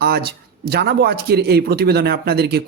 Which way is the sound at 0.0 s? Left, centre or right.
Right.